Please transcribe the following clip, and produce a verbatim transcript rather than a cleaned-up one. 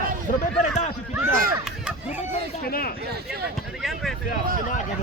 Зроби передачу під удар. Зроби передачу. Спина. Спина, говорю.